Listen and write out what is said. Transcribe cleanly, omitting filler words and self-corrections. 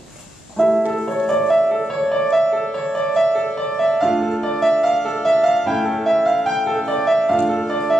(no speech)